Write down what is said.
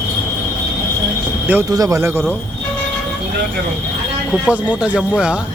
देव तुझं भलं करो. खूपच मोठा जम्बो आहे हा.